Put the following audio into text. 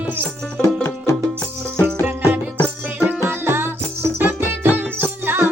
একটা নারকোলের মালা, তাতে জল তোলা।